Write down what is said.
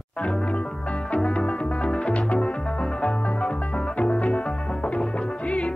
(no speech)